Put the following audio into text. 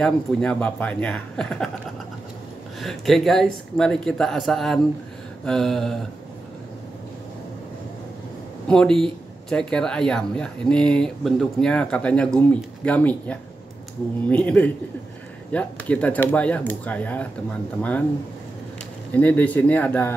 Ayam punya bapaknya. Oke guys, mari kita asaan modi ceker ayam ya. Ini bentuknya katanya gami ya. Gumi deh. Ya, kita coba ya, buka ya teman-teman. Ini di sini ada